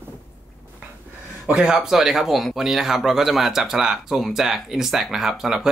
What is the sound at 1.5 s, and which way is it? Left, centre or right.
Speech, centre.